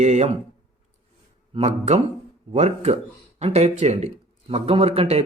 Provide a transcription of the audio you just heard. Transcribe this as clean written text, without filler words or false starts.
మగ్గం వర్క్ అని టైప్ చేయండి. మగ్గం వర్క్ అని టైప్.